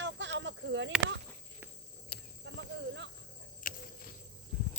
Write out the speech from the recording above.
เราก็เอามะเขือนี่เนาะ กับมะอือเนาะ